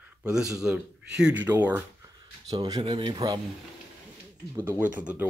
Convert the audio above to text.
But this is a huge door, so I shouldn't have any problem with the width of the door.